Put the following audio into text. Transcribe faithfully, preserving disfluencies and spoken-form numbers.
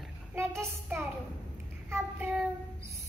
నటిస్తారు. అప్పుడు.